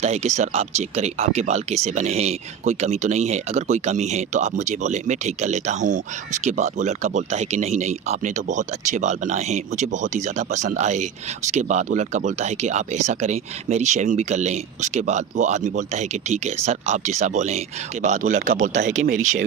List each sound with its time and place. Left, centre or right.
0.0 s speech: right